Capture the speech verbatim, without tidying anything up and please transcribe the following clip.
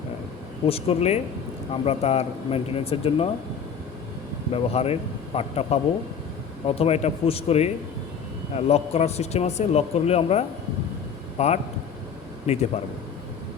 Push করলে আমরা তার মেনটেন্যান্সের জন্য ব্যবহারের পার্টটা পাবো, অথবা এটা পুশ করে লক করার সিস্টেম আছে, লক করলে আমরা পার্ট নিতে পারবো।